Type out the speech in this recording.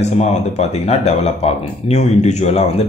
வந்து பார்த்தீங்கன்னா டெவலப் ஆகும், நியூ இண்டிவிஜுவலாக வந்து.